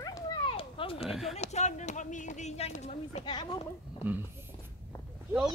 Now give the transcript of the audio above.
Không, cái chỗ này trơn nên mommy đi nhanh thì mommy sẽ ngã bố. Ừ.